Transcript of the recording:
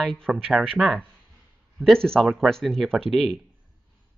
From Cherish Math. This is our question here for today.